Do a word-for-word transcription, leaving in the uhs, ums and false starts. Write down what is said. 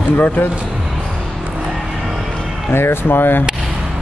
Inverted. And here's my.